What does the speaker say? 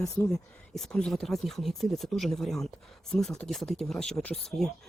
Основі использовать різні фунгіциди — це теж не варіант. Смысл тоді садити і вирощувати щось своє.